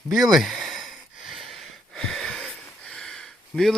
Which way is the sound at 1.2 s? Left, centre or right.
Centre.